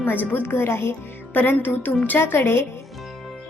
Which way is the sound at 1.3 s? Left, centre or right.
Left.